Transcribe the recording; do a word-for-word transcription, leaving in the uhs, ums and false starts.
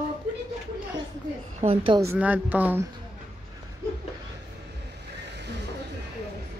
One thousand odd pound.